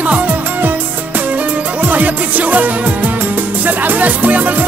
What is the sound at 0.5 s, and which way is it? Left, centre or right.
Music, right.